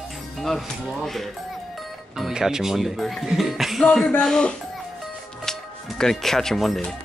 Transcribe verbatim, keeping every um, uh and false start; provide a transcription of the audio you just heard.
I'm not a vlogger. I'm a catch him one day. Vlogger battle! I'm gonna catch him one day.